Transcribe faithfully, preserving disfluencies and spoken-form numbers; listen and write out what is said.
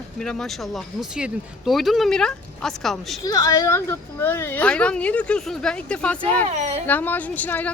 Mira maşallah nasıl yedin? Doydun mu Mira? Az kalmış. İçine ayran döktüm öyle yiyorum. Ayran niye döküyorsunuz? Ben ilk defa Seher lahmacun için ayran.